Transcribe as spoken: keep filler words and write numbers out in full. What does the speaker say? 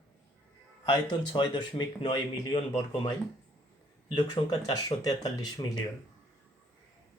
আয়তন ছয় দশমিক নয় মিলিয়ন বর্গমাইল, লোকসংখ্যা চারশো তেতাল্লিশ মিলিয়ন।